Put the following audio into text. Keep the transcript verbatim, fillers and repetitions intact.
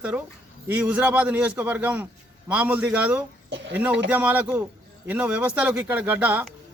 ఈ హుజురాబాద్ నియోజకవర్గం మామూలుది కాదు. ఎన్నో ఉద్యమాలకు, ఎన్నో వ్యవస్థలకు ఇక్కడ గడ్డ.